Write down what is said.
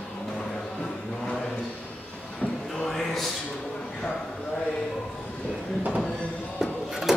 Noise, noise, noise, 201 copyright.